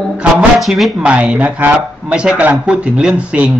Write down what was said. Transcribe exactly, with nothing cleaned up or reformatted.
คำว่าชีวิตใหม่นะครับ ไม่ใช่กำลังพูดถึงเรื่องสิ่ง